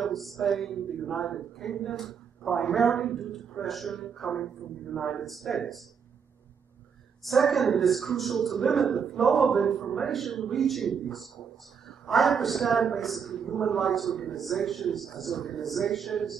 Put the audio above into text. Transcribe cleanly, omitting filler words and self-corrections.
Spain, the United Kingdom, primarily due to pressure coming from the United States. Second, it is crucial to limit the flow of information reaching these courts. I understand basically human rights organizations as organizations